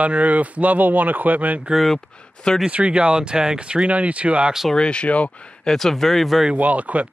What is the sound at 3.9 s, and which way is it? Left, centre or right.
Speech, right.